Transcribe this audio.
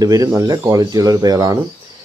രണ്ടുപേരും നല്ല ക്വാളിറ്റിയുള്ളൊരു പെയറാണ്.